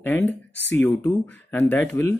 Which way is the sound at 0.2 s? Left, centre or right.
Left.